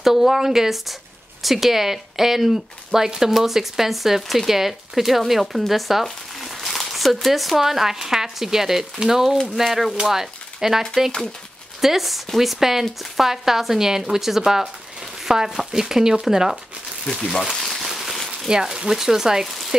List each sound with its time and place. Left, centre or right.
0.0 s speech: centre
11.8 s speech: centre
17.0 s speech: centre
17.6 s a sound: centre
18.1 s a sound: centre
18.5 s speech: centre